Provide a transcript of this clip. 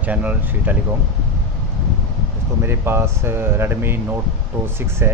Channel Shri telecom. दोस्तों मेरे पास Redmi Note Pro 6 है।